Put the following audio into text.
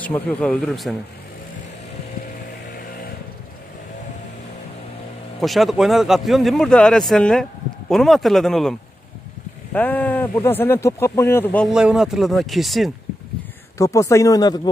Kaçmak yok ha, öldürürüm seni. Koşardık, oynardık, atlıyorsun değil mi burada Ares senle? Onu mu hatırladın oğlum? He, buradan senden top kapmaca oynadık. Vallahi onu hatırladın ha, kesin. Top olsa yine oynardık bu.